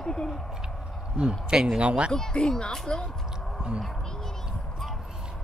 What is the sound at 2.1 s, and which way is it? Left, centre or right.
Speech, centre.